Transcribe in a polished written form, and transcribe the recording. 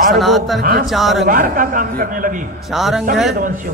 सनातन के चार अंग का काम करने लगी। चार अंग है।